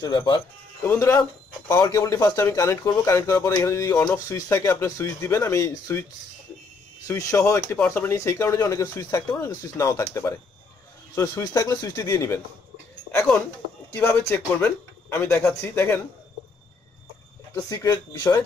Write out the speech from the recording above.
ব্যাপার। তো বন্ধুরা, পাওয়ার কেবলটি ফার্স্ট আমি কানেক্ট করবো। কানেক্ট করার পরে এখানে যদি on off switch থাকে আপনি সুইচ দিবেন। আমি সুইচ সহ একটি পাওয়ার সাপ্লাই নিই সেই কারণে যে অনেকের সুইচ থাকতে পারে, অনেকের সুইচ নাও থাকতে পারে। সো সুইচ থাকলে সুইচটি দিয়ে নেবেন। এখন কিভাবে চেক করবেন আমি দেখাচ্ছি। দেখেন, একটা সিক্রেট বিষয়।